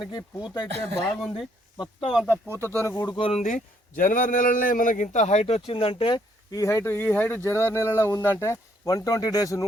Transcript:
పూత అయితే బాగుంది, మొత్తం అంతా పూతతో కూడుకొని ఉంది. జనవరి నెలలోనే మనకి ఇంత హైట్ వచ్చిందంటే, ఈ హైట్ జనవరి నెలలో ఉందంటే 120 డేస్.